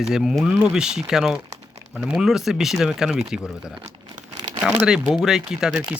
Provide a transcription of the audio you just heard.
যে মূল্য বেশি কেন, মানে মূল্যের চেয়ে বেশি দামে কেন বিক্রি করবে তারা? আমাদের এই বগুড়ায় কি তাদের কি?